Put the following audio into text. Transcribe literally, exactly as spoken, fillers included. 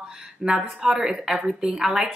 Now this powder is everything. I like